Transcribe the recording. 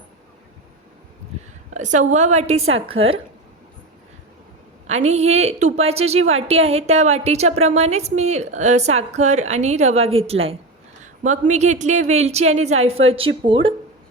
1.25 वाटी साखर आणि हे तुपाची जी वाटी आहे त्या वाटीच्या प्रमाणेच मी साखर आणि रवा घेतला आहे. मग मी घेतली आहे वेलची आणि जायफळची पूड.